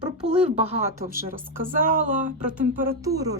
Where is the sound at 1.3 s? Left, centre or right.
Right.